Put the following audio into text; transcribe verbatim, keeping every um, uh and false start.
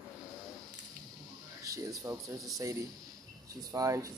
She is, folks. There's a Sadie. She's fine. She's